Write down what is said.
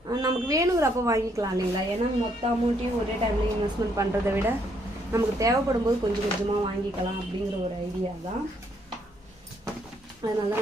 நமக்கு வேணுங்கிறப்ப வாங்கிக்கலாம் இல்லைங்களா? ஏன்னா மொத்த அமௌண்ட்டையும் ஒரே டைமில் இன்வெஸ்ட்மெண்ட் பண்ணுறதை விட நமக்கு தேவைப்படும் போது கொஞ்சம் கொஞ்சமாக வாங்கிக்கலாம் அப்படிங்கிற ஒரு ஐடியா தான். அதனால தான்.